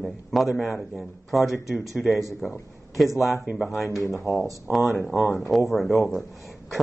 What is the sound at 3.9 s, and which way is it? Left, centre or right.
Speech, left.